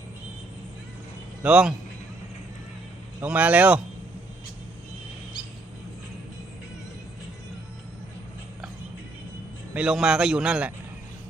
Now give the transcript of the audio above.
ลง ลงมาเร็ว ไม่ลงมาก็อยู่นั่นแหละ